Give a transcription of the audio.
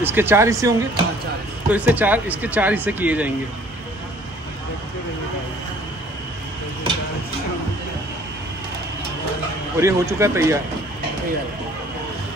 इसके 4 हिस्से होंगे। हाँ, 4। तो इसके 4 हिस्से किए जाएंगे। और ये हो चुका है तैयार।